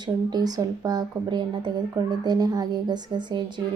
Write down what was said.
ಶುಂಠಿ, ಸ್ವಲ್ಪ ಕೊಬ್ಬರಿಯನ್ನು ತೆಗೆದುಕೊಂಡಿದ್ದೇನೆ. ಹಾಗೆ ಗಸಗಸೆ, ಜೀರಿಗೆ.